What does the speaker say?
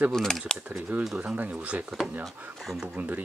X7은 이제 배터리 효율도 상당히 우수했거든요. 그런 부분들이.